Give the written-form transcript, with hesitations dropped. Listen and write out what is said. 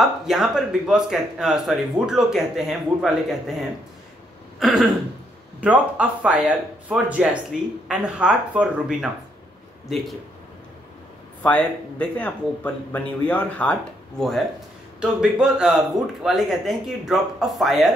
अब यहां पर बिग बॉस कहते, सॉरी वूट लोग कहते हैं, वूट वाले कहते हैं drop a fire for Jasly and heart for Rubina. देखिए फायर देख रहे हैं आप, वो ऊपर बनी हुई है और हार्ट वो है। तो बिग बॉस वूट वाले कहते हैं कि drop a fire.